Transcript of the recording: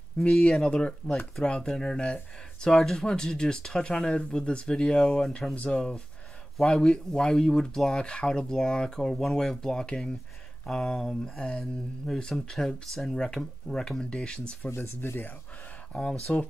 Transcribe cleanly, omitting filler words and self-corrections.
Me and other, like, throughout the internet. So I just wanted to just touch on it with this video in terms of why we would block, how to block, or one way of blocking, and maybe some tips and recommendations for this video. So